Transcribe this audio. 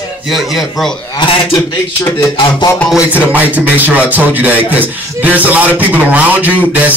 Yeah, bro. I had to make sure that I fought my way to the mic to make sure I told you that, because there's a lot of people around you that's